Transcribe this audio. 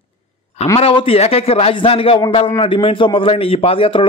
అమరావతి ఏకైక రాజధానిగా ఉండాలన్న డిమాండ్తో మొదలైన ఈ పాదయాత్రలో.